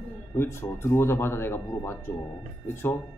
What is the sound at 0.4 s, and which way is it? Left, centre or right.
A man's voice, left.